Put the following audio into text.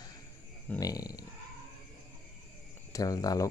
Nih Delta Loop.